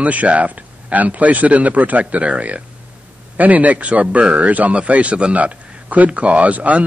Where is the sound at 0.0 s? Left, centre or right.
Right.